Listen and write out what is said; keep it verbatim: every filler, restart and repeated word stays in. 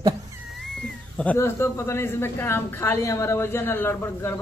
दोस्तों पता नहीं इसमें क्या हम खा लिए, हमारा वजन लड़बड़ गड़बड़।